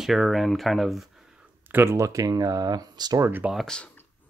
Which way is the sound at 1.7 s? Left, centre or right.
Right.